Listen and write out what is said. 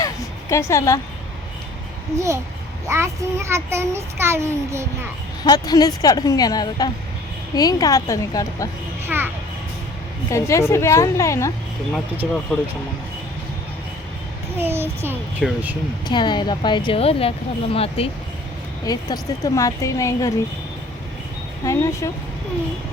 कशाला? ये अशी हातानेच काढून घेणार. हातानेच काढून घेणार का? येईन का हाताने काढता? हा. का जेसीबी आणलाय ना? ते मातीच्या का खडीच्या मग? खेळीशन. खेळशील. खेळायला पाहिजे हो लेकराला माती. एक तर तिथं माती नाही घरी, आहे ना शिव?